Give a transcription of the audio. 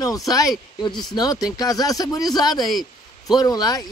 Não sai. Eu disse, não, tem que casar essa gurizada aí. Foram lá.